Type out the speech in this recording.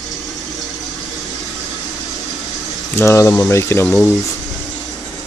None of them are making a move.